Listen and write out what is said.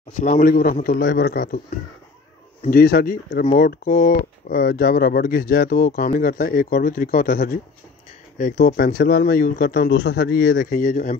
अस्सलाम वालेकुम रहमतुल्लाहि वबरकातुहू। जी सर जी, रिमोट को जब रबड़ घिस जाए तो वो काम नहीं करता है। एक और भी तरीका होता है सर जी, एक तो वो पेंसिल वाला मैं यूज़ करता हूँ, दूसरा सर जी ये देखें, ये जो।